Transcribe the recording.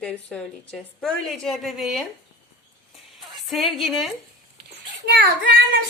Söyleyeceğiz. Böylece bebeğim sevginin Ne olduğunu anlamış.